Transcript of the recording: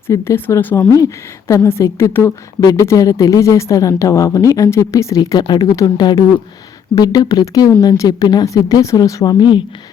సిద్ధేశ్వర స్వామి తన శక్తితో బిడ్డ చేడ తెలియజేస్తాడంటావా అవని అని చెప్పి శ్రీకర్ అడుగుతుంటాడు. బిడ్డ బ్రతికే ఉందని చెప్పిన సిద్ధేశ్వర స్వామి.